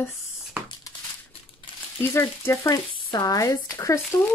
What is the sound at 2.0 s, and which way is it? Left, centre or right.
Speech, left.